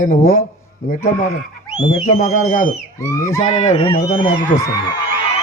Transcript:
నువ్వు ఎట్లా మగాడు కాదు, నీకు మీసాలు లేవు, నువ్వు మగతనం మాటలు చూస్తుంది.